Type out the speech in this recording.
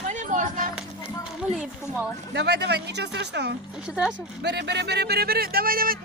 Не можна. Помалій, помало. Давай, давай, нічого страшного. Нічого страшного? Бери, бери, бери, бери, бери. Давай, давай.